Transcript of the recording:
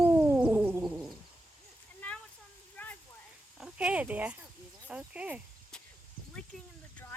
And now it's on the driveway. Okay, dear. Okay. Licking in the driveway.